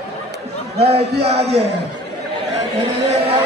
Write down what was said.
Na ɛdi adeɛ. Ɛnɛ yɛ.